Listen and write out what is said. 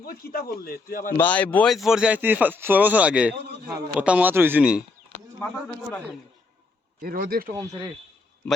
ভাই, বইত পড়ছি আজ 6 বছর আগে, ওটা মাত্র হয়েছে নি। এই রোদ একটু কমছে রে।